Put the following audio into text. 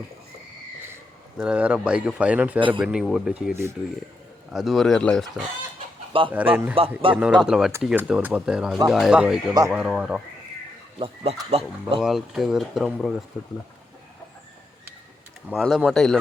இதில் வேறு bike finance வேறு பெண்டிங் போட்டு வச்சு கட்டிகிட்டு இருக்கேன். அது ஒரு இடத்துல கஷ்டம். வேறு என்ன, இன்னொரு இடத்துல வட்டிக்கு எடுத்த ஒரு 10,000, அங்கே 1000 ரூபாய்க்கு வாரம் வாரம். ரொம்ப வாழ்க்கை வெறுத்துறோம் ப்ரோ கஷ்டத்தில். மழை மட்டும் இல்லை.